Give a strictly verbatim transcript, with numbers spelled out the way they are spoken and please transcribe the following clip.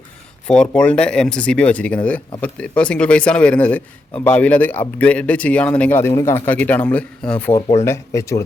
Four പോളിന്റെ M C C B വെച്ചിരിക്കുന്നത്. അപ്പോൾ ഇപ്പോൾ സിംഗിൾ ഫേസാണ് വരുന്നത്. ഭാവിയിൽ അത് അപ്ഗ്രേഡ് ചെയ്യുകയാണെന്നുണ്ടെങ്കിൽ അതും കൂടി കണക്കാക്കിയിട്ടാണ് നമ്മൾ ഫോർ പോളിന്റെ വെച്ച് കൊടുത്തത്.